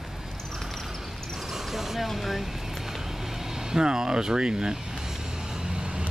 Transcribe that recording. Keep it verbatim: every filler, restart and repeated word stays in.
Don't know, hon. No, I was reading it.